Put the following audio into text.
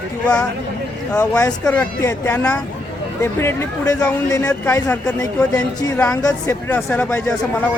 किंवा वयस्कर व्यक्ती आहेत, त्यांना डेफिनेटली पुढे जाऊन देण्यात काहीच हरकत नाही किंवा त्यांची रांगच सेपरेट असायला पाहिजे असं मला.